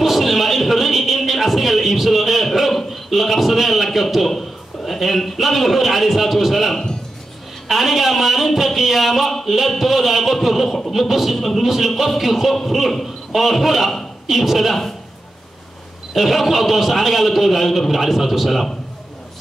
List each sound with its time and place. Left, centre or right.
0.0 s a sound: centre
4.8 s a man's voice: centre
16.1 s a man's voice: centre